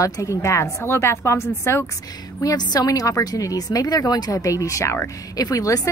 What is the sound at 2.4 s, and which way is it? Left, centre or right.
A woman's voice, left.